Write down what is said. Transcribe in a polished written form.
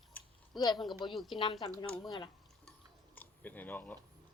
เอื้อยเพิ่นก็บ่อยู่กินน้ำซ้ำพี่น้องเมื่อล่ะ เป็นให้น้องเนาะ.